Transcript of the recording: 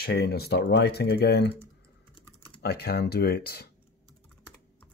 Change and start writing again. I can do it.